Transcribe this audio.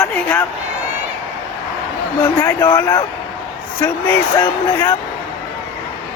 นอีกครับ เมืองไทยโดนแล้ว ซึมไม่ซึมนะครับ